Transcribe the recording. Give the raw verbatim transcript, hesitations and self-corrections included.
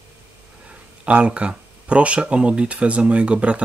Alka. Proszę o modlitwę za mojego brata.